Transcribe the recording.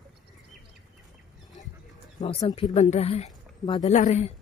मौसम फिर बन रहा है, बादल आ रहे हैं।